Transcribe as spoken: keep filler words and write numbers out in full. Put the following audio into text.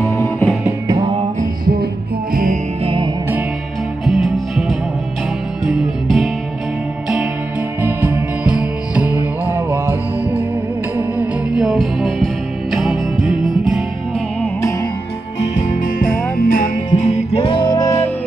Langsung karena bisa ambil selawase yo ambil nganti.